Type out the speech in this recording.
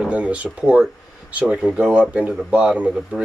Than the support, so it can go up into the bottom of the bridge.